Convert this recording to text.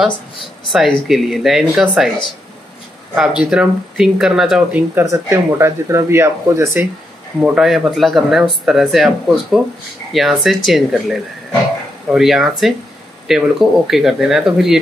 पास size के लिए, line का साइज आप जितना थिंक करना चाहो थिंक कर सकते हो। मोटा जितना भी आपको जैसे मोटा या पतला करना है उस तरह से आपको उसको यहाँ से चेंज कर लेना है और यहाँ से टेबल को ओके कर देना है। तो फिर ये।